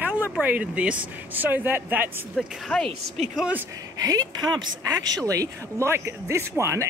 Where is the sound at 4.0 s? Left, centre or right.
Right.